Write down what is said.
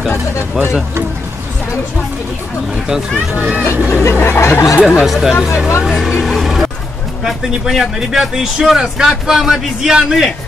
Американская база. Американцы ушли. Обезьяны остались. Как-то непонятно. Ребята, еще раз, как вам обезьяны?